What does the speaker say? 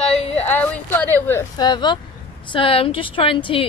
So we've got a little bit further, so I'm just trying to